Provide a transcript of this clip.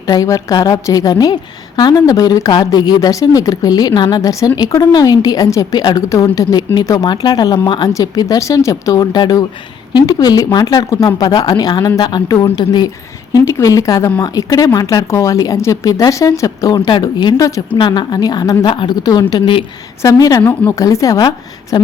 Driver car of చేయగానే ఆనంద Bhairavi car దిగి దర్శన్ దగ్గరికి వెళ్ళి, నాన్న దర్శన్ ఎక్కడున్నావేంటి అని చెప్పి అడుగుతూ ఉంటుంది. నీతో మాట్లాడాలమ్మా అని చెప్పి దర్శన్ చెప్తూ ఉంటాడు. ఇంటికి వెళ్ళి మాట్లాడుకుందాం పదా అని ఆనంద అంటూ ఉంటుంది. ఇంటికి వెళ్ళి కాదమ్మా, ఇక్కడే మాట్లాడుకోవాలి అని చెప్పి దర్శన్ చెప్తూ ఉంటాడు. ఏంటో చెప్పు నాన్న అని ఆనంద అడుగుతూ ఉంటుంది. సమీరను నువ్వు కలిసావా?